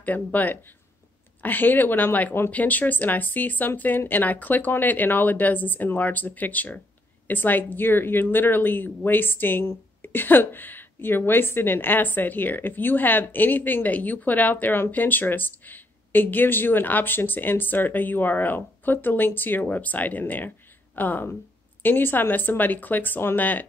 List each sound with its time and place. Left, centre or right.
0.0 s a woman's voice: left